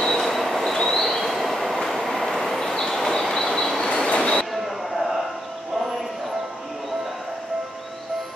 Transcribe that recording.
の方はこの電車をご利用ください。